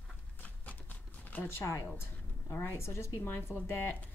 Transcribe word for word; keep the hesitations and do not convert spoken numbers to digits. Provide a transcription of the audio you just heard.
a child. All right, so just be mindful of that.